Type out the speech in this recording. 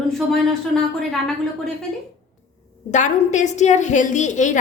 সময় নষ্ট না করে রান্নাগুলো করে ফেলি। দারুণ টেস্টি আর হেলদি এই।